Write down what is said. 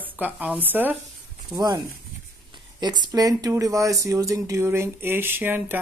का answer 1। Explain two device using during ancient.